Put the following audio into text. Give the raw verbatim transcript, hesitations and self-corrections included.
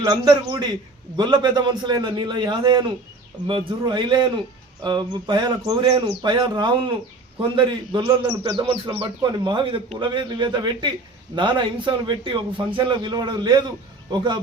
వీళ్ళందరూ కూడి గొల్ల పెద్ద మనుషులైన నీళ్ళ యాదయ్యను, మ- జుర్రు ఐలేను, ఆ, పయాల కౌరేను, పయాల రావును, కొందరి గొల్లలను పెద్ద మనుషులను పట్టుకొని మా మీద కులవేది మీద పెట్టి నానా హింసలు పెట్టి ఒక ఫంక్షన్లో పిలవడం లేదు. ఒక.